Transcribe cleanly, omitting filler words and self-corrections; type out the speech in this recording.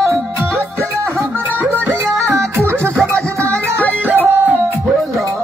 आज हमरा दुनिया कुछ समझ ना आइल हो। बोला।